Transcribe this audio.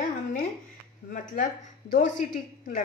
हमने मतलब 2 सीटी।